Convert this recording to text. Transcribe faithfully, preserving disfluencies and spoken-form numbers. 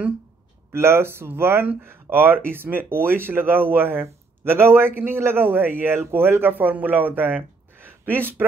Plus one और इसमें O H लगा हुआ है, लगा हुआ है कि नहीं लगा हुआ है? ये अल्कोहल का फॉर्मूला होता है। तो इस।